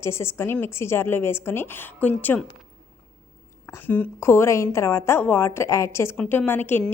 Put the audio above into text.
చేసేసుకొని మిక్సీ జార్లో వేసుకొని కొంచెం కూర అయిన తర్వాత వాటర్ యాడ్ చేసుకుంటూ మనకి ఎన్ని.